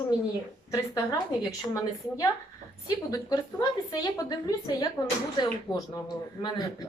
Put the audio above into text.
Мені 300 грамів, якщо в мене сім'я, всі будуть користуватися, я подивлюся, як воно буде у кожного. У мене.